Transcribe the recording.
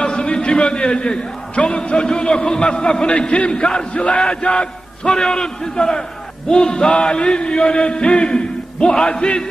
Kim ödeyecek? Çoluk çocuğun okul masrafını kim karşılayacak? Soruyorum sizlere. Bu zalim yönetim, bu aziz